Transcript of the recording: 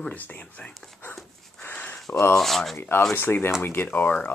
This damn thing. Well, alright. Obviously, then we get our